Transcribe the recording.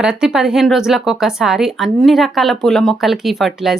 ప్రతి 15 రోజులకు ఒకసారి అన్ని రకాల పూల మొక్కలకి ఈ ఫర్టిలైజర్.